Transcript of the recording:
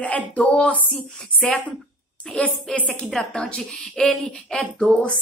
É doce, certo? Esse aqui hidratante, ele é doce.